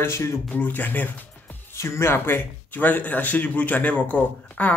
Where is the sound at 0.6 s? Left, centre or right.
Left.